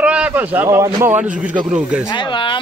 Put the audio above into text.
Mawani mawani zvikuitika kuno, guys. Aiwa.